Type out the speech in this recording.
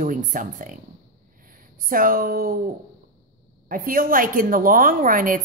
Doing something. So I feel like in the long run,